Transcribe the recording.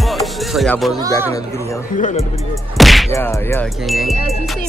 So y'all boys, we back in another video. Yeah, gang gang.